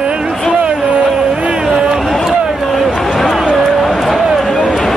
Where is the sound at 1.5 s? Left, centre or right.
Right.